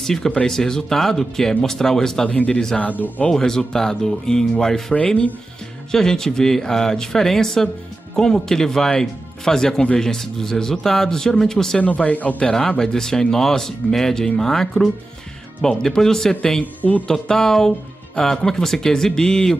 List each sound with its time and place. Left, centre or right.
0.0 s speech: centre
2.2 s speech: left
3.3 s speech: centre
4.9 s speech: left
5.9 s speech: centre
11.8 s speech: left
12.4 s speech: centre